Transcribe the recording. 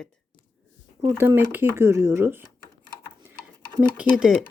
Burada mekiği görüyoruz. Mekiği de